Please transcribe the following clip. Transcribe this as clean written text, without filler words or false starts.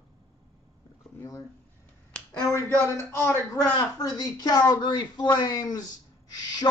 Mirco Mueller. And we've got an autograph for the Calgary Flames, Sean